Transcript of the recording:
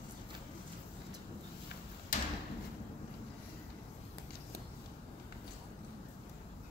(no speech)